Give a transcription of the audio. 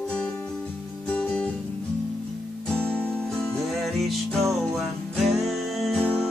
There is no one else.